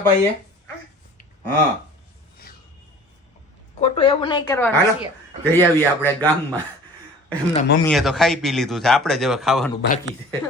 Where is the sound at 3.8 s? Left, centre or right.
Centre.